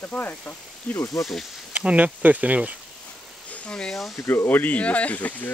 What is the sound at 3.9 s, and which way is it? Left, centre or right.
Speech, centre.